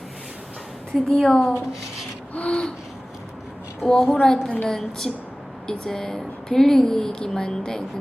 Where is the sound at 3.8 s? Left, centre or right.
Centre.